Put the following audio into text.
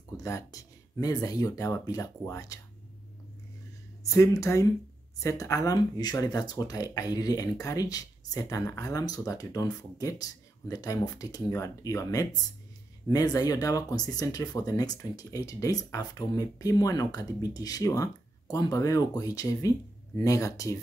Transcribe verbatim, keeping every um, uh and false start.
Siku thirty. Meza hiyo dawa bila kuacha. Same time, set alarm. Usually that's what I, I really encourage. Set an alarm so that you don't forget on the time of taking your, your meds. Meza hiyo dawa consistently for the next twenty-eight days after umepimwa na ukathibitishiwa kwamba wewe uko H I V negative.